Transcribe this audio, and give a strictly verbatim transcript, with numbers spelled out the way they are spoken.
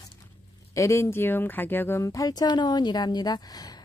에렌지움 가격은 팔천 원이랍니다.